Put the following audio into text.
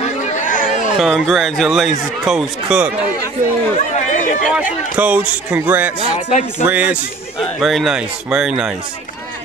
Congratulations, Coach Cook. Coach, congrats. Reg, very nice, very nice.